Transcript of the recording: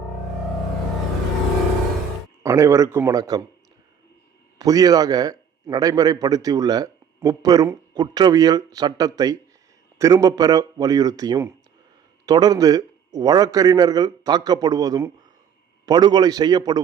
அனைவருக்கும் வணக்கம். புதியதாக நடைமுறைப்படுத்தியுள்ள முப்பெரும் குற்றவியல் சட்டத்தை திரும்பப் பெற வலியுறுத்தியும், தொடர்ந்து வழக்கறிஞர்கள் தாக்கப்படுவதும் படுகொலை செய்யப்படுவதும்.